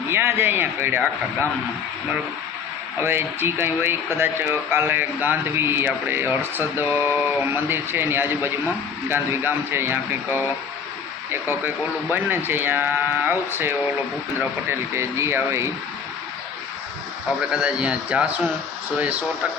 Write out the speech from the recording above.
જ્યાં જાય અહીંયા કરડે આખા ગામમાં, બરાબર. હવે જે કંઈ હોય, કદાચ કાલે ગાંધવી આપણે હર્ષદ મંદિર છે એની આજુબાજુમાં ગાંધવી ગામ છે, અહીંયા કંઈક એક કંઈક ઓલું બને છે, અહીંયા આવશે ઓલો ભૂપેન્દ્ર પટેલ કે જે આવે એ. આપણે કદાચ અહીંયા જાશું 100%.